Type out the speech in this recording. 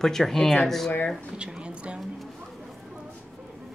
Put your It's hands. everywhere. Put your hands down.